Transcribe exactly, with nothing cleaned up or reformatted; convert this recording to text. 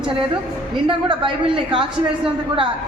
లేదు. నిన్న కూడా బైబిల్ని కాల్చివేసినందుకు కూడా.